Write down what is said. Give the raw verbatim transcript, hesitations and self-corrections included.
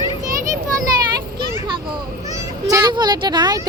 Cherry ফলের ice cream খাবো। Cherry ফলেরটা না, একটু।